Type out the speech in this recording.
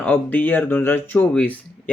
Of the year 2024.